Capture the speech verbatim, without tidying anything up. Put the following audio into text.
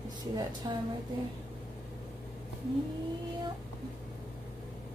You see that time right there? Yeah.